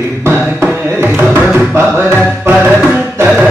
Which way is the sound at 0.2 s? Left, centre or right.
Right.